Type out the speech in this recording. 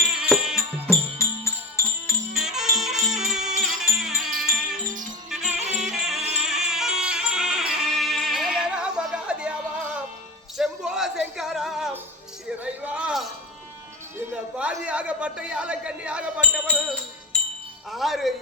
மகாதேவா செம்போ சங்கரா இறைவா, இந்த பாவியாகப்பட்ட ஏழை கன்னியாகப்பட்டவள் 6